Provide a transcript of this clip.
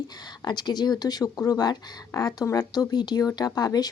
আজকে যেহেতু শুক্রবার, আর তোমরা তো ভিডিওটা পাবে।